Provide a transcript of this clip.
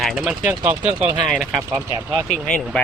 ถ่ายน้ำมันเครื่องกรองเครื่องกรองไฮนะครับพร้อมแถมท่อซิ่งให้1ใบ